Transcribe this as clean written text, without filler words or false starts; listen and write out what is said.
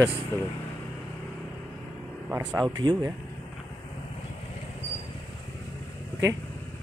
Dulur. Mars Audio ya. Oke.